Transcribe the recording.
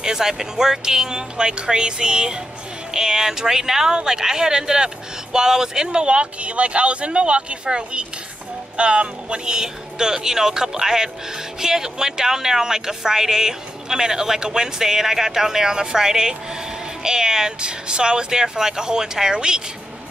Is I've been working like crazy, and right now, like, I had ended up, while I was in Milwaukee, like I was in Milwaukee for a week, when he, the, you know, a couple, I had, he had went down there on like a Friday, I mean like a Wednesday, and I got down there on a Friday, and so I was there for like a whole entire week.